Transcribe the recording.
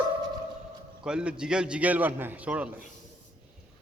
కళ్ళు జిగేలు జిగేలు అంటున్నాయి చూడండి.